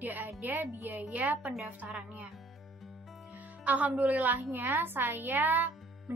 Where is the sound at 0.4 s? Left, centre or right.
Right.